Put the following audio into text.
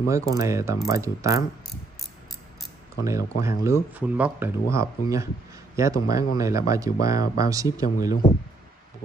Mới con này là tầm 3,8 triệu. Con này là con hàng lướt full box đầy đủ hộp luôn nha. Giá Tùng bán con này là 3,3 triệu, bao ship cho người luôn.